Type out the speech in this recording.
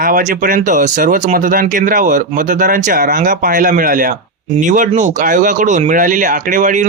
वाजेपर्यंत सर्वच मतदान केंद्रावर मतदारांच्या रांगा पाहायला मिळाल्या. निवडणूक आयोगाकडून मिळालेल्या आकडेवारी.